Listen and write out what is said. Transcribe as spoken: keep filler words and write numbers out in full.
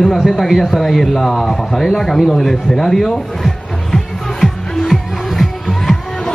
Una seta que ya están ahí en la pasarela, camino del escenario.